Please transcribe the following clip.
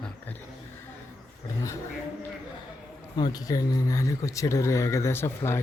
ആൾക്കാർ ഇവിടുന്ന് നോക്കിക്കഴിഞ്ഞ് കഴിഞ്ഞാൽ കൊച്ചിയുടെ ഒരു ഏകദേശം ഫ്ലാറ്റ്.